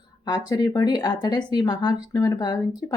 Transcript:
ఆశ్చర్యపడి అతడే శ్రీ మహావిష్ణువని భావించి.